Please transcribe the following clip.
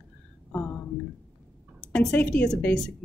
And safety is a basic